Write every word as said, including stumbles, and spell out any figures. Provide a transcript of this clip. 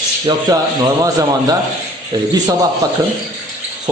Yoksa normal zamanda e, bir sabah bakın.